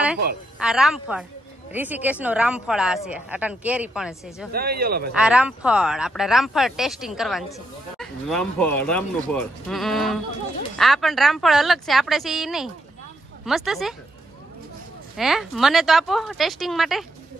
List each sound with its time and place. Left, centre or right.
0.6 s speech: centre
4.5 s speech: right
5.1 s speech: centre
15.1 s speech: centre